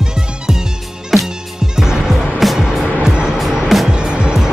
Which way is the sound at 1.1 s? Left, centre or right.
Centre.